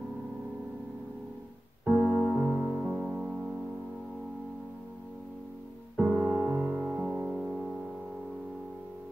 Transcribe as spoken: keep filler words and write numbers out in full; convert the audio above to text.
(no speech)